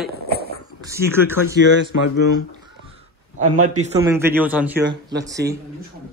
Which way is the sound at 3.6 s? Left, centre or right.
Centre.